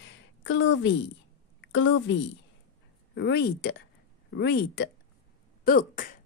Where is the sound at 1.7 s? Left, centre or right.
Left.